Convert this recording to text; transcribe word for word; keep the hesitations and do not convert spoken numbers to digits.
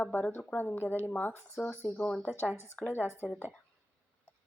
ಬರೆದ್ರೂ ಕೂಡ ನಿಮಗೆ ಅದರಲ್ಲಿ ಮಾರ್ಕ್ಸ್ ಸಿಗುವಂಥ ಚಾನ್ಸಸ್ಗಳು ಜಾಸ್ತಿ ಇರುತ್ತೆ.